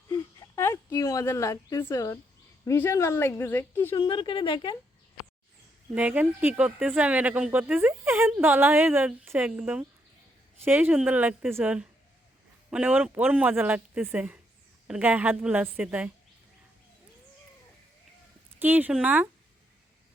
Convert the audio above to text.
কি মজা লাগতেছে ওর, ভীষণ ভালো লাগতেছে। কি সুন্দর করে দেখেন, দেখেন কি করতেছে, আমি এরকম করতেছি, দলা হয়ে যাচ্ছে একদম। সেই সুন্দর লাগতেছে ওর, মানে ওর ওর মজা লাগতেছে, ওর গায়ে হাত বুলাচ্ছে তাই। কি শোনা।